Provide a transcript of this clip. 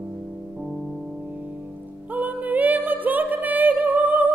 Ալն իմ ձագներու։